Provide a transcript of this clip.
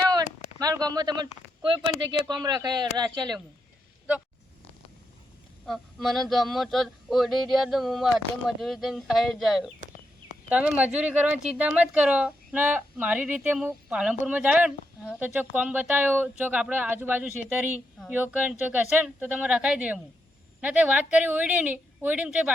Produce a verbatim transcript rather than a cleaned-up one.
આવો ને, મારા ગામમાં તમને કોઈ પણ જગ્યાએ કોમ રખાય રાખ્યા લે હું. અ, મને જમો તો ઓડી રહ્યા તો હું માથે મજૂરી થઈને થાય જાય. તમે મજૂરી કરવાની ચિંતા મત કરો ને, મારી રીતે હું પાલનપુરમાં જાયો ને તો ચોક કોમ બતાવ્યો, ચોક આપણે આજુબાજુ શેતરી યોકન ચોક હશે ને તો તમે રખાઈ દે હું. ના તે વાત કરી ઓયડીની, ઓયડીમાં.